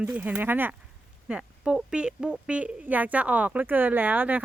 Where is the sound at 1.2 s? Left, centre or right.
Centre.